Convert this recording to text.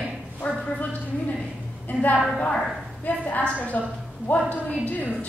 We're a privileged community in that regard. We have to ask ourselves, what do we do